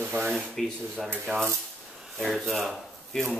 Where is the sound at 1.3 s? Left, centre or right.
Right.